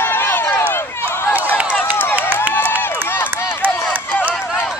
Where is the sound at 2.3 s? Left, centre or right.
Right.